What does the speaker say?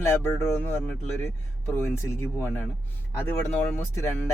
Labrador എന്ന് പറഞ്ഞിട്ടുള്ളൊരു പ്രൊവിൻസിലേക്ക് പോകാനാണ്. അത് ഇവിടുന്ന് ഓൾമോസ്റ്റ്